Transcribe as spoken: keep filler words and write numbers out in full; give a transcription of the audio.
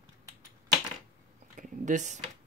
Okay, this.